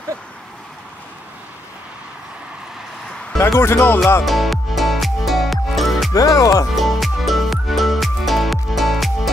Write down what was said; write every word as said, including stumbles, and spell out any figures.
Jag går till nollan. Där då!